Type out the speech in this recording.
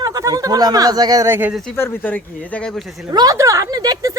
কথা বলতে পারবো না। খোলামেলা জায়গায় রেখে যে চিপার ভিতরে কি এই জায়গায় বসেছিলেন? রৌদ্র আপনি দেখতেছেন।